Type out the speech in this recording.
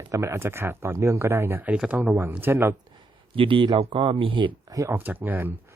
แต่มันอาจจะขาดต่อเนื่องก็ได้นะ อันนี้ก็ต้องระวัง เช่นเรา อยู่ดีเราก็มีเหตุให้ออกจากงาน